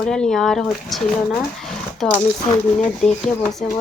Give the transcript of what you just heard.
নেওয়ার হচ্ছিল না। তো আমি সেই দিনে দেখে বসে।